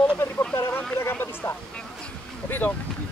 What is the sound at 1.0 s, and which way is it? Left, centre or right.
Speech, left.